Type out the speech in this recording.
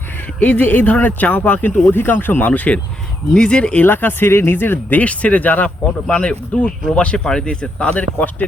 এই যে এই ধরনের চাওয়া পাওয়া কিন্তু অধিকাংশ মানুষের, নিজের এলাকা ছেড়ে, নিজের দেশ ছেড়ে যারা মানে দূর প্রবাসে পাড়ি দিয়েছে, তাদের কষ্টের।